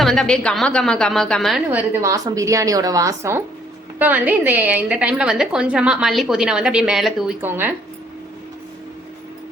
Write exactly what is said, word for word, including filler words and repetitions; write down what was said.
வந்து அப்படியே கம கம கம கமன்னு வருது வாசம், பிரியாணியோட வாசம். இப்போ வந்து இந்த இந்த டைமில் வந்து கொஞ்சமாக மல்லி புதினா வந்து அப்படியே மேலே தூவிக்கோங்க.